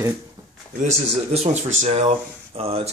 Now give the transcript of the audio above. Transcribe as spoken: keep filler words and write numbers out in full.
This is this one's for sale. Uh, it's